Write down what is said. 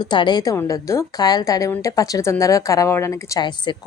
తడి అయితే ఉండొద్దు. కాయలు తడి ఉంటే పచ్చడి తొందరగా ఖరాబ్ అవ్వడానికి ఛాన్సెస్ ఎక్కువ.